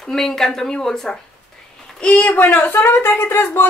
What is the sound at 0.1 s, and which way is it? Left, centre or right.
Speech, centre.